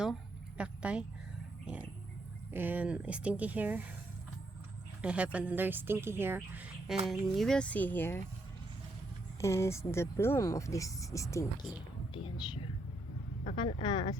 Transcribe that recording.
Cacti. Ayan. And stinky here. I have another stinky here, and you will see here is the bloom of this stinky. Ayan siya.